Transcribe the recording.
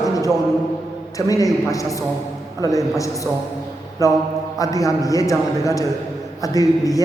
jir ni jawr-eu nmr. Teumirnae yawqpaq shaqsawq, arlawq laer yawqpaq shaqsawq lawr, aqdui ha Miqyaer jan-eu deuq gar teu, aqdui Miqyaer.